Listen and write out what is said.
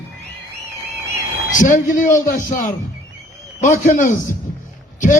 Sevgili yoldaşlar, bakınız.